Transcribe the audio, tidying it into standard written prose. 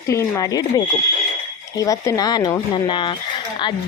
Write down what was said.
Clean ಮಾಡಿ ಇಡಬೇಕು. ಇವತ್ತು ನಾನು ನನ್ನ ಅಜ್ಜ.